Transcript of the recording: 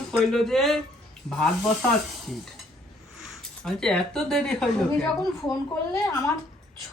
কইলো যে ভাত বসাচ্ছি, আমি বলছি, এত দেরি হইলো কেন? তুমি যখন ফোন করলে আমার।